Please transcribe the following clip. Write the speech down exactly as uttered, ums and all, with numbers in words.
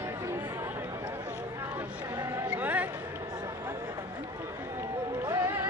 Ouais.